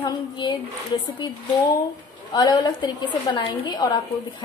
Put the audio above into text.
हम ये रेसिपी दो अलग अलग तरीके से बनाएंगे और आपको दिखाएंगे।